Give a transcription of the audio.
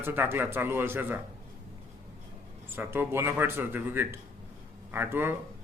दाखला चालू वर्षाचा. सातवं, बोनाफाईड सर्टिफिकेट. आठवं.